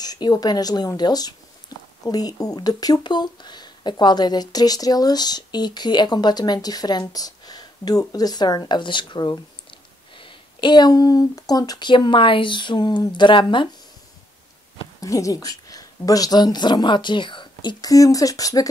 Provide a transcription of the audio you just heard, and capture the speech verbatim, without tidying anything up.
Eu apenas li um deles. Li o The Pupil, a qual dei três estrelas e que é completamente diferente do The Turn of the Screw. É um conto que é mais um drama, e digo bastante dramático, e que me fez perceber que